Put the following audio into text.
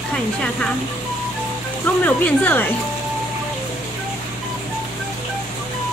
看一下它都没有变色哎。